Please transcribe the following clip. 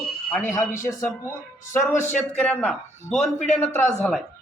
आणि हा विषय संपवू. सर्व शेतकऱ्यांना दोन पिढ्यांना त्रास झालाय.